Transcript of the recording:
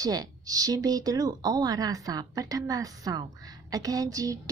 8 ရှင်ပေတရုဩဝါဒစာပထမစောင် အခန်းကြီး